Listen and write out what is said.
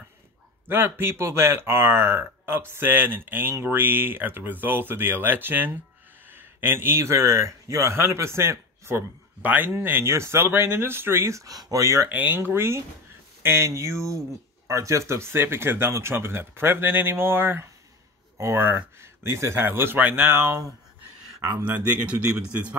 There are people that are upset and angry at the results of the election. And either you're 100% for Biden and you're celebrating in the streets, or you're angry and you are just upset because Donald Trump is not the president anymore. Or at least that's how it looks right now. I'm not digging too deep into this.